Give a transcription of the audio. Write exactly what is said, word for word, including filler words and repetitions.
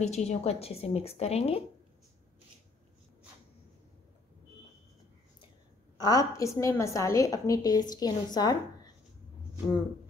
चीज़ों को अच्छे से मिक्स करेंगे। आप इसमें मसाले अपनी टेस्ट के अनुसार।